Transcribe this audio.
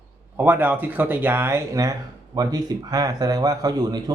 เพราะว่าดาวอาทิตย์เขาจะย้ายนะ วันที่ 15 แสดงว่าเขาอยู่ในช่วง